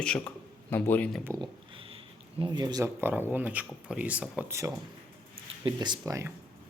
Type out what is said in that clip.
В наборі не було. Ну, я взяв поролоночку, порізав оцього від дисплею.